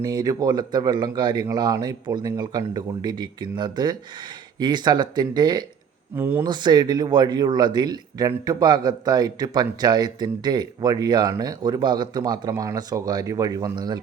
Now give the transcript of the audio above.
നീര് പോലത്തെ വെള്ളം കാര്യങ്ങളാണ് ഇപ്പോൾ നിങ്ങൾ കണ്ടുകൊണ്ടിരിക്കുന്നത്. ഈ സ്ഥലത്തിന്റെ മൂന്ന് സൈഡിൽ വഴിയുള്ളതിൽ രണ്ട് ഭാഗത്തായിട്ട് പഞ്ചായത്തിന്റെ വഴിയാണ്, ഒരു ഭാഗത്ത് മാത്രമാണ് സ്വകാര്യ വഴി വന്ന് നിൽക്കുന്നത്.